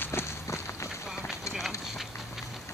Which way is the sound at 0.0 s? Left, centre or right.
Left.